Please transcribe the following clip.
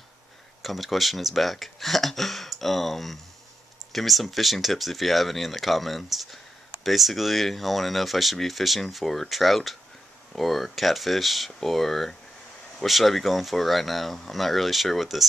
Comment question is back. Give me some fishing tips if you have any in the comments. Basically, I want to know if I should be fishing for trout or catfish, or what should I be going for right now. I'm not really sure what the